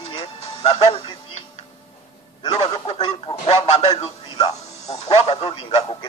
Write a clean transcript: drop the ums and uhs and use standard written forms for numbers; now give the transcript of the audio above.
Ye na Sun City lelo bazokosa ye. Pourquoi mandat ezosila? Pourquoi bazolinga kokende?